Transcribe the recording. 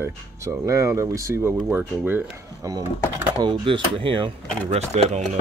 So now that we see what we're working with, I'm gonna hold this for him. Let me rest that on the